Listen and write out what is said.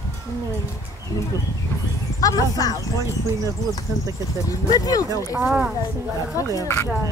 Não me lembro. Não. Oh, Mafalda! Foi na rua de Santa Catarina. Matilde! Ah, sim. Ah, tu lembras?